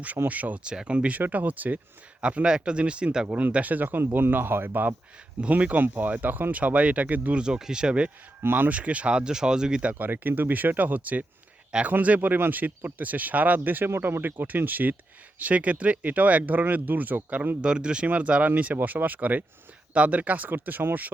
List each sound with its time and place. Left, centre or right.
0.3 s speech: right
0.6 s speech: centre; by 1.8 s right
2.2 s speech: right
3.3 s speech: right
7.3 s speech: centre
8.4 s speech: right
8.7 s speech: right
9.9 s speech: right
17.6 s speech: centre; by 21.1 s right